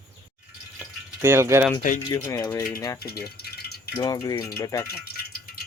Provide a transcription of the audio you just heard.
તેલ ગરમ થઈ ગયું છે, હવે એ નાખી દે ડુંગળી ને બટાકા.